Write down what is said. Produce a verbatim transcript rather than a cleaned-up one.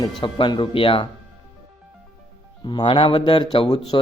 છપ્પન રૂપિયા, માણાવદર ચૌદસો.